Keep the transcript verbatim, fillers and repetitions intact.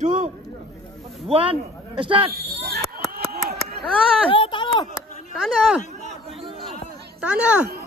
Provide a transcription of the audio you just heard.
Two, one, start. तान्यो तान्यो।